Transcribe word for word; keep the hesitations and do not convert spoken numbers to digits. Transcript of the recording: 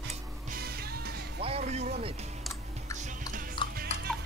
Why are you running?